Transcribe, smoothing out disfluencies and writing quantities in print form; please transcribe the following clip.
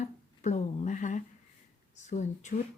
โปร่งนะคะ ส่วนชุด